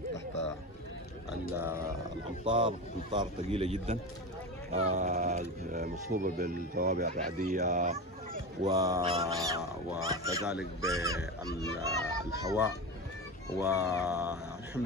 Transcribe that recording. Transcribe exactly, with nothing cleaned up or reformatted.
تحت الأمطار، أمطار ثقيلة جدا مصحوبة بالتوابع الرعدية وكذلك بالهواء، والحمد.